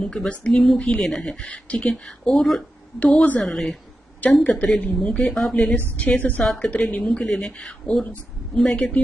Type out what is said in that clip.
के, बस लीमू ही लेना है, ठीक है। और 2 ज़र्रे, चंद कतरे लीमू के आप ले लें, 6 से 7 कतरे लीमू के ले लें। और मैं कहती हूँ।